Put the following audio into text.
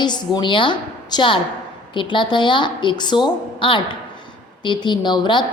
ગુણ્યા 4 કેટલા થયા? 108. તેથી નવરાત્રિ.